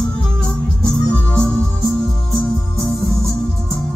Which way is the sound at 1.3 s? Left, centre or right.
Centre.